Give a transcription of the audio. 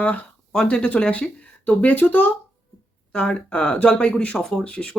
কন্টেন্টে চলে আসি। তো বেচু তো তার জলপাইগুড়ি সফর শেষ।